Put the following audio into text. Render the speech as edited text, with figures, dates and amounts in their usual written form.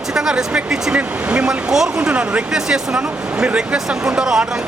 ఖచ్చితంగా రెస్పెక్ట్ ఇచ్చి నేను మిమ్మల్ని కోరుకుంటున్నాను, రిక్వెస్ట్ చేస్తున్నాను. మీరు రిక్వెస్ట్ అనుకుంటారో ఆర్డర్.